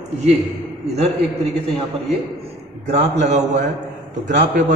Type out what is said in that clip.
ये इधर एक तरीके से यहाँ पर ये ग्राफ लगा हुआ है, तो ग्राफ पेपर।